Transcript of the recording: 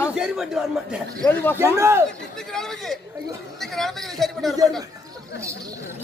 சரிப்பட்டு வர மாட்டேன். என்ன? இன்னைக்கு நிலைமைக்கு சரி.